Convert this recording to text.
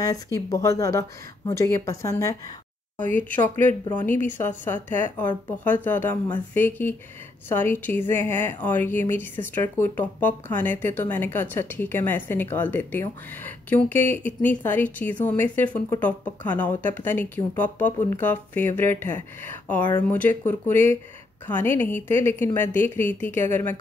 इसकी बहुत ज़्यादा मुझे ये पसंद है। और ये चॉकलेट ब्राउनी भी साथ साथ है और बहुत ज़्यादा मज़े की सारी चीज़ें हैं। और ये मेरी सिस्टर को टॉप पॉप खाने थे तो मैंने कहा अच्छा ठीक है मैं ऐसे निकाल देती हूँ, क्योंकि इतनी सारी चीज़ों में सिर्फ उनको टॉप पॉप खाना होता है, पता नहीं क्यों टॉप पॉप उनका फेवरेट है। और मुझे कुरकुरे खाने नहीं थे, लेकिन मैं देख रही थी कि अगर मैं